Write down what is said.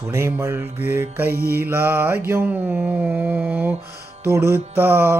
துணைமல்கு கையிலாயம் தொடுத்தா.